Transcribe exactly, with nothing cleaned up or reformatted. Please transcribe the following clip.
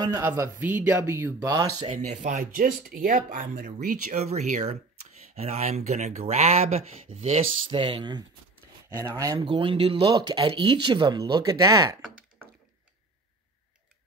Of a V W bus, and if I just, yep, I'm gonna reach over here and I'm gonna grab this thing and I am going to look at each of them. Look at that.